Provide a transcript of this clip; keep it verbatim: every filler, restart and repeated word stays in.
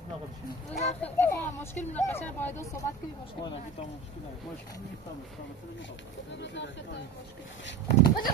مشکل من قشنگ باید صحبت کنی مشکل. مشکل مشکل. مشکل.